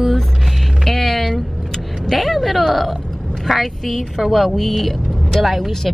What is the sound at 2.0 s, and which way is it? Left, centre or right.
A woman's voice, centre.